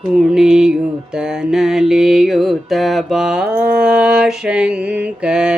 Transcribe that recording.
ಕುಣಿಯುತ ನಲಿಯುತ ಬಾ ಶಂಕರ.